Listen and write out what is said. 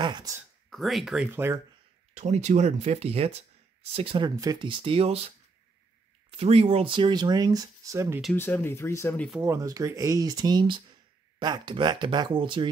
Great, great player. 2,250 hits, 650 steals, 3 World Series rings, 72, 73, 74 on those great A's teams. Back to back to back World Series.